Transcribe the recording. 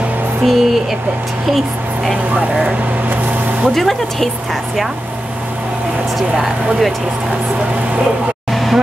See if it tastes any better. We'll do like a taste test, yeah? Let's do that. We'll do a taste test.